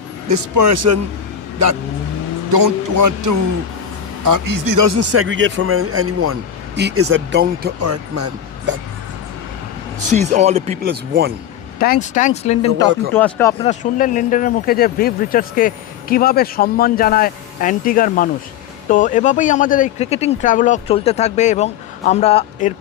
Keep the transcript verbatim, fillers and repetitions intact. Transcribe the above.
This person that don't want to, um, he, he doesn't segregate from any, anyone. He is a down-to-earth man that sees all the people as one. Thanks thanks Lyndon talking You're welcome. To us. তো আপনারা শুনলেন লিন্ডেনের মুখে যে Viv রিচার্ডসকে কিভাবে সম্মান জানায় অ্যান্টিগার মানুষ। তো এভাবেই আমাদের এই ক্রিকেটিং ট্রাভেলগ চলতে থাকবে এবং আমরা এর।